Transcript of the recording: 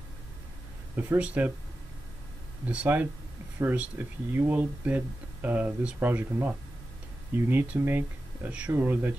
The first step, decide first if you will bid this project or not. You need to make sure that